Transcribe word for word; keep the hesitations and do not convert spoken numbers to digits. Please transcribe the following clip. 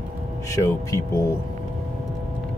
Show people.